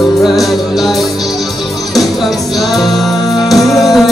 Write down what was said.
Red light.